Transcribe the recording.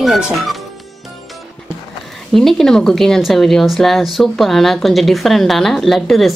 இன்றைக்கி நம்ம cooking junction வீடியோஸில் சூப்பரான கொஞ்சம் டிஃப்ரெண்ட்டான லட்டு.